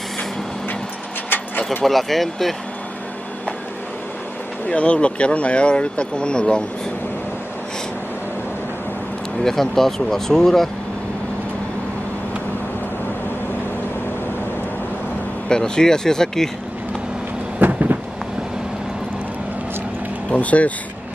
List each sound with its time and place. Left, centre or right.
1.9 s speech: centre
4.6 s speech: left
9.4 s speech: centre
15.4 s speech: centre
17.6 s a sound: right
20.2 s speech: left